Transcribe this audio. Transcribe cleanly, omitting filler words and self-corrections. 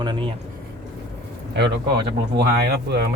อันนี้ แล้วเราก็จะปลด full high นะเพื่อ